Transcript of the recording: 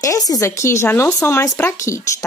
Esses aqui já não são mais pra kit, tá?